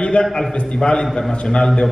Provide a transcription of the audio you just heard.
Al Festival Internacional de